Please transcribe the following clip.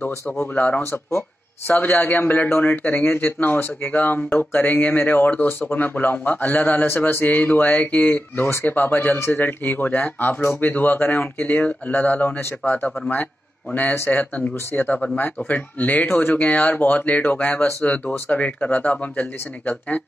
दोस्तों को बुला रहा हूँ, सबको, सब जाके हम ब्लड डोनेट करेंगे, जितना हो सकेगा हम लोग करेंगे। मेरे और दोस्तों को मैं बुलाऊंगा। अल्लाह ताला से बस यही दुआ है कि दोस्त के पापा जल्द से जल्द ठीक हो जाएं। आप लोग भी दुआ करें उनके लिए, अल्लाह ताला उन्हें शिफा अता फरमाए, उन्हें सेहत तंदुरुस्ती अता फरमाए। तो फिर लेट हो चुके हैं यार, बहुत लेट हो गए हैं, बस दोस्त का वेट कर रहा था। अब हम जल्दी से निकलते हैं।